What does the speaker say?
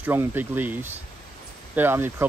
Strong big leaves. They don't have any